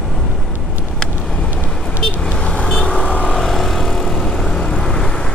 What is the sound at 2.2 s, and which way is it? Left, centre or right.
Vehicle, left.